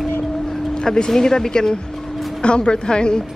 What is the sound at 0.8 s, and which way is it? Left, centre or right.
Speech, centre.